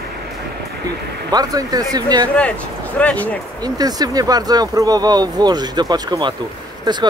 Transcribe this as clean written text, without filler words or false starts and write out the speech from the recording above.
I bardzo intensywnie, intensywnie bardzo ją próbował włożyć do paczkomatu. To jest chyba